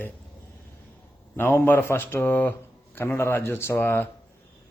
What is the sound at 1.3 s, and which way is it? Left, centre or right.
A man's voice, left.